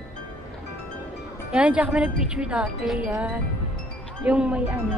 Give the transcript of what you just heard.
Yan, diyan kami nagpicture dati. Yan. Yung may ano.